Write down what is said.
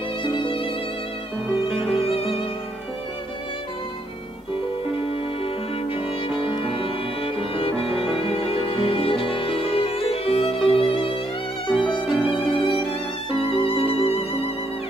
(no speech)